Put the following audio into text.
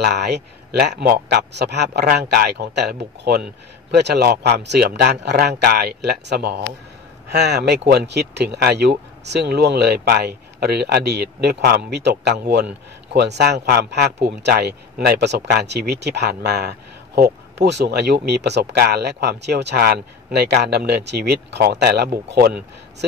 หลาย และเหมาะกับสภาพร่างกายของแต่ละบุคคล เพื่อชะลอความเสื่อมด้านร่างกายและสมอง 5. ไม่ควรคิดถึงอายุซึ่งล่วงเลยไป หรืออดีตด้วยความวิตกกังวล ควรสร้างความภาคภูมิใจในประสบการณ์ชีวิตที่ผ่านมา 6. ผู้สูงอายุมีประสบการณ์และความเชี่ยวชาญในการดำเนินชีวิตของแต่ละบุคคล